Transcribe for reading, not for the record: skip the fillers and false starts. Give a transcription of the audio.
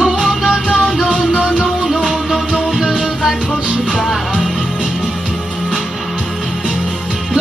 Non, non, non, non, non, non, non, non, non, ne raccroche pas.